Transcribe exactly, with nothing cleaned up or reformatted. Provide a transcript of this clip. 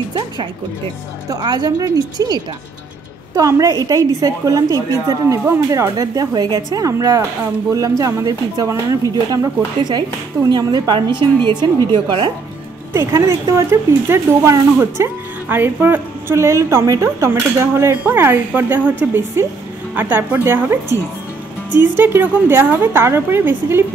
Pizza try করতে। তো আজ আমরা নিচ্ছি এটা। তো আমরা এটাই ডিসাইড করলাম যে এই পিৎজাটা নেবো। আমাদের অর্ডার দেওয়া হয়ে গেছে। আমরা বললাম যে আমাদের পিৎজা বানানোর ভিডিওটা আমরা করতে চাই, তো উনি আমাদের পারমিশন দিয়েছেন ভিডিও করার। তো এখানে দেখতে পাচ্ছ পিৎজার ডো বানানো হচ্ছে, আর এরপর চলে এলো টমেটো, টমেটো দেওয়া হলো এরপর, আর এরপর দেওয়া হচ্ছে বেসিল, আর তারপর দেওয়া হবে চিজ। চিজটা কীরকম দেওয়া হবে তার উপরে বেসিক্যালি।